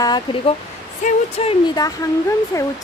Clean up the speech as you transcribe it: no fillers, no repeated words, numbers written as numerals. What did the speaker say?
그리고 새우초입니다. 황금 새우초.